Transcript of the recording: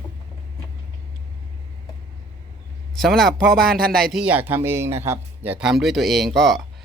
สำหรับพ่อบ้านท่านใดที่อยากทำเองนะครับ อยากทำด้วยตัวเองก็